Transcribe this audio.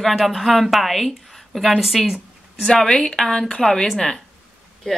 We're going down the Herne Bay. We're going to see Zoe and Chloe, isn't it? Yeah.